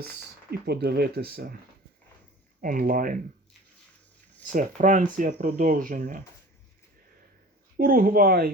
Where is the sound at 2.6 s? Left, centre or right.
Right.